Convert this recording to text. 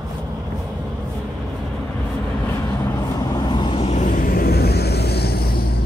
(no speech)